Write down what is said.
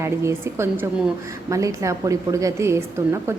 Add చేసి కొంచెము మళ్ళీ ఇట్లా పొడి పొడిగా అయితే వేస్తున్నా.